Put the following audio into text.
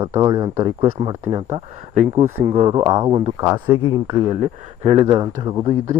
ತಗೊಳ್ಳಿ ಅಂತ ರಿಕ್ವೆಸ್ಟ್ ಮಾಡ್ತೀನಿ ಅಂತ ರಿಂಕು ಸಿಂಗ್ ಅವರು ಆ ಒಂದು ಖಾಸಗಿ ಇಂಟರ್ವ್ಯೂಯಲ್ಲಿ ಹೇಳಿದ್ದಾರೆ ಅಂತ ಹೇಳ್ಬೋದು. ಇದರಿಂದ.